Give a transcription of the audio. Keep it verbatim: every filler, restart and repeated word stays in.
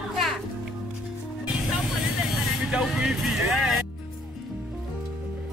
Pita huku hivi eh.